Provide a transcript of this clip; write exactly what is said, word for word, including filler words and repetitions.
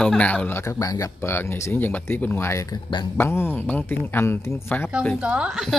Hôm nào là các bạn gặp uh, nghệ sĩ nhân dân Bạch Tuyết bên ngoài, các bạn bắn bắn tiếng Anh, tiếng Pháp. Không có.